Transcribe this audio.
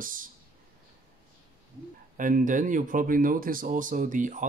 And then you probably notice also the